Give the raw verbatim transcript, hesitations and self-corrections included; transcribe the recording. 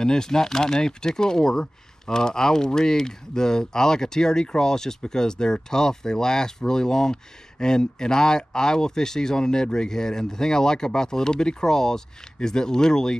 And it's not, not in any particular order. Uh, I will rig the, I like a T R D Craws just because they're tough, they last really long, and, and I, I will fish these on a Ned rig head. And the thing I like about the little bitty craws is that literally